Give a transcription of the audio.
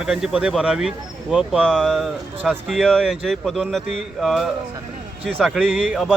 पदे भरावी व शासकीय यांची पदोन्नती ची साखळी ही अबाधित.